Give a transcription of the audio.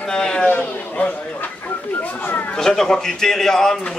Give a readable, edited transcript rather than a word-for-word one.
D'r zeen toch wat criteria aan. D'r